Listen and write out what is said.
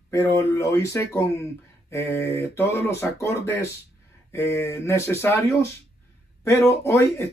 Pero lo hice con todos los acordes necesarios. Pero hoy